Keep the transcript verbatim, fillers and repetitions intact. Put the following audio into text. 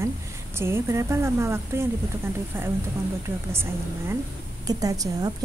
C. Berapa lama waktu yang dibutuhkan Rifai untuk membuat dua belas anyaman? Kita jawab.